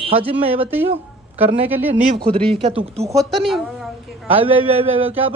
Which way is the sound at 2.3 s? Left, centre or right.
Centre.